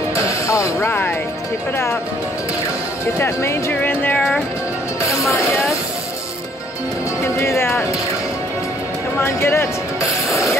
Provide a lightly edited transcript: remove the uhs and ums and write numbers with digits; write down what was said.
All right, keep it up. Get that major in there. Come on, yes. You can do that. Come on, get it.